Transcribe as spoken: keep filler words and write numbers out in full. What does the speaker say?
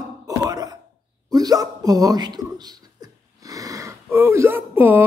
Ora, os apóstolos, os apóstolos.